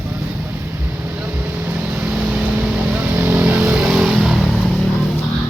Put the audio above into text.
(no speech)